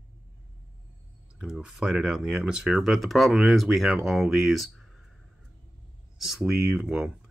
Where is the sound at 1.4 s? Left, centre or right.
Centre.